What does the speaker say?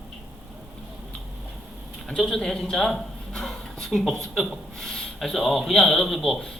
안 적으셔도 돼요, 진짜. 지금 없어요. 그래서 그냥 여러분들 뭐.